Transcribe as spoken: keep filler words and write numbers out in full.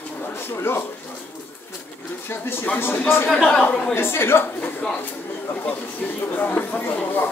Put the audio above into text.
Хорошо, Лех. Сейчас дыши, дыши, дыши. Дыши, Лех.